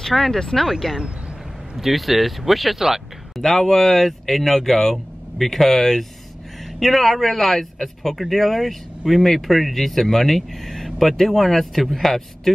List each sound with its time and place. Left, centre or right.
0.0 s speech: centre
0.7 s speech: centre
3.3 s speech: centre